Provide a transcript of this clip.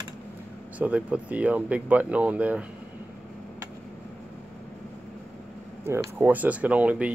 So they put the big button on there. And of course, this could only be